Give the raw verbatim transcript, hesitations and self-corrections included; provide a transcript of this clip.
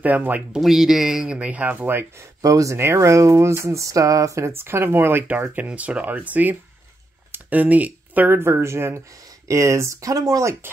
Them like bleeding, and they have like bows and arrows and stuff, and it's kind of more like dark and sort of artsy. And then the third version is kind of more like